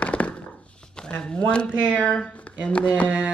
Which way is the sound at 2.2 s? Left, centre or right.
Left.